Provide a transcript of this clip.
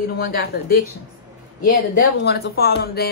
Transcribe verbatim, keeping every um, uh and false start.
The one got the addictions. Yeah, the devil wanted to fall on the damn.